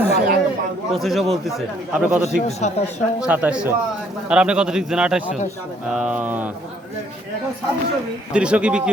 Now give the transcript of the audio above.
2500 বলতেছে। আপনি কত ঠিক দিচ্ছেন? 2700। আর আপনি কত ঠিক দিচ্ছেন? 2800। 3000 কি বিক্রি?